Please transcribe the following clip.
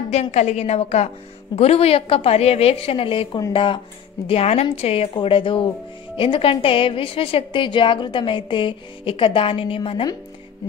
కలిగిన ఒక గురువు యొక్క పర్యవేక్షణ లేకుండా ధ్యానం చేయకూడదు. ఎందుకంటే విశ్వశక్తి జాగృతమైతే ఇక దానిని మనం